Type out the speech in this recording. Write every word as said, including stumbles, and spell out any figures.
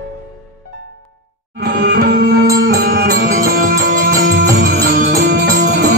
(no speech)